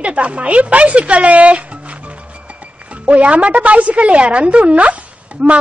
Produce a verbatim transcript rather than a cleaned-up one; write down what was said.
තමයි බයිසිකලේ. ඔයා මට බයිසිකලේ අරන් දුන්නොත්.